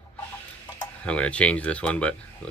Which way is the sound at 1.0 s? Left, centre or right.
Centre.